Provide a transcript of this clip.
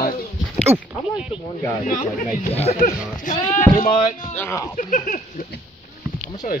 I'm like the one guy that like makes it happen. Too much. I'm gonna try to.